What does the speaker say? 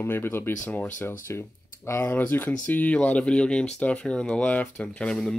Maybe there'll be some more sales too. As you can see, a lot of video game stuff here on the left and kind of in the